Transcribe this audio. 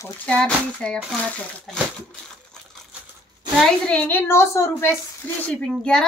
4 piece है या 5 है पता नहीं। प्राइस रहेंगे 900 रुपये, फ्री शिपिंग। 11।